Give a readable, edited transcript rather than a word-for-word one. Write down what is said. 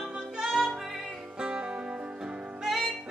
Montgomery, make